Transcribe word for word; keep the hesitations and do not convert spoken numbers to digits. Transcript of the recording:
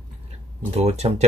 दो चमचे।